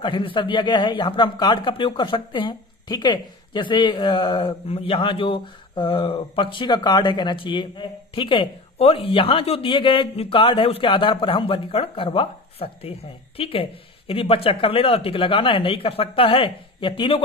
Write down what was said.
कठिन स्तर दिया गया है। यहाँ पर हम कार्ड का प्रयोग कर सकते हैं, ठीक है। जैसे यहाँ जो पक्षी का कार्ड है कहना चाहिए, ठीक है। और यहाँ जो दिए गए कार्ड है उसके आधार पर हम वर्गीकरण करवा सकते हैं, ठीक है। यदि बच्चा कर लेता तो टिक लगाना है, नहीं कर सकता है या तीनों को।